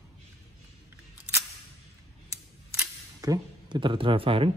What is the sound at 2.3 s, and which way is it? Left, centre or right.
Camera, centre.